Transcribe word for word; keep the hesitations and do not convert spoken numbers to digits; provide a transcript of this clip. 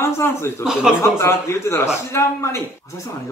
炭酸水として飲みはったらって言ってたら、知らん間に、浅井さん何